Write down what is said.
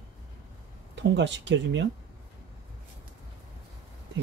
통과시켜주면.